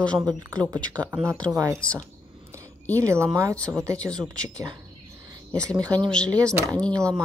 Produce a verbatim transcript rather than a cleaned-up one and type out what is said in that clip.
Должна быть клепочка, она отрывается. Или ломаются вот эти зубчики. Если механизм железный, они не ломаются.